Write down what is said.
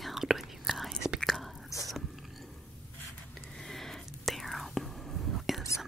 Out with you guys because there is some.